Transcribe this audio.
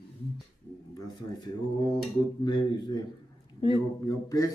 Vincent, il fait: Oh, good man, il fait, your place.